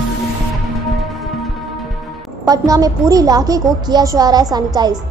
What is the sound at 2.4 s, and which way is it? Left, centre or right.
A woman's voice, centre.